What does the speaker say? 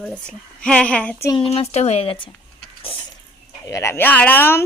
বলেছিলাম। হ্যাঁ হ্যাঁ, চিংড়ি মাছটা হয়ে গেছে। এবার আমি আরাম।